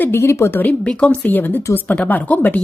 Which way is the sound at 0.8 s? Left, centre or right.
Left.